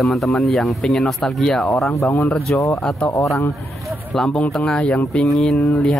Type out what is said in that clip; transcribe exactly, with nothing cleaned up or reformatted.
Teman-teman yang pingin nostalgia, orang Bangunrejo atau orang Lampung Tengah yang pingin lihat.